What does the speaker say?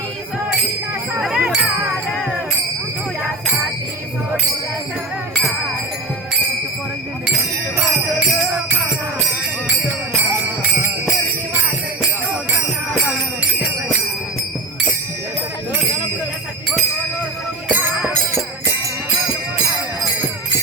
सोडीला सरदार, तुझ्यासाठी सोडीला सरदार.